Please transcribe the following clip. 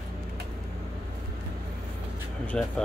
There's that.